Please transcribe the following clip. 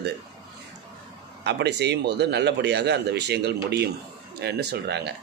அப்படி செய்யும்போது நல்லபடியாக அந்த விஷயங்கள் முடியும் என்று சொல்கிறாங்க.